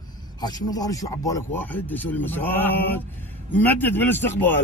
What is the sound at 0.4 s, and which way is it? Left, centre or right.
Speech, centre.